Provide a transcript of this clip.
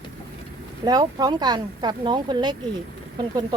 แล้วพร้อมกันกับน้องคนเล็กอีกคนโต